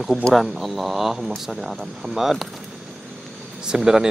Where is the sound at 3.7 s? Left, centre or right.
Centre.